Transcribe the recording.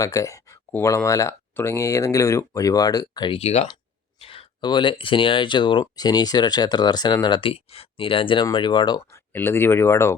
കൂവളമാല തുടങ്ങിയ ഏതെങ്കിലും ഒരു വഴിപാട് കഴിക്കുക. അതുപോലെ ശനിയാഴ്ച തോറും ശനീശ്വര ക്ഷേത്ര ദർശനം നടത്തി നീരാഞ്ജനം വഴിപാടോ എള്ളുതിരി വഴിപാടോ.